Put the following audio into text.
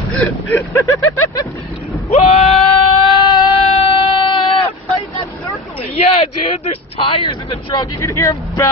Whoa! Tight that circle is. Yeah, dude, there's tires in the trunk. You can hear them.